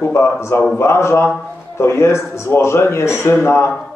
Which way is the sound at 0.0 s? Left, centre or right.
Left.